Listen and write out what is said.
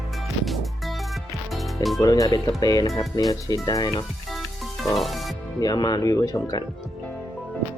เป็นตัวน้ำยาเป็นสเปรย์นะครับนี่ฉีดได้เนาะ ก็เดี๋ยวมารีวิวให้ชมกัน